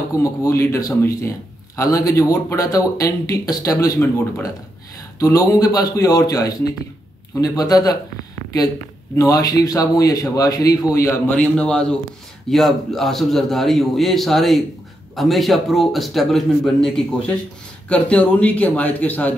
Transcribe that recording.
को मकबूल लीडर समझते हैं। हालांकि जो वोट पड़ा था वो anti establishment vote पड़ा था, तो लोगों के पास कोई और चॉइस नहीं थी। उन्हें पता था कि नवाज शरीफ साहब हो या शहबाज शरीफ हो या मरियम नवाज़ हो या आसिफ जरदारी हो, ये सारे हमेशा प्रो एस्टेब्लिशमेंट बनने की कोशिश करते हैं और उन्हीं की हमायत के साथ।